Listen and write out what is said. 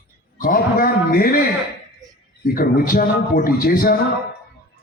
కాపుగా నేనే ఇక్కడ వచ్చాను, పోటీ చేశాను.